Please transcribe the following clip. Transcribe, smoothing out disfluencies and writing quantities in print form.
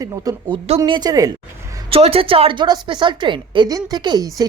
নতুন উদ্যোগ নিয়েছে রেল। চলছে 4 জোড়া স্পেশাল ট্রেন। এদিন থেকেই সেই।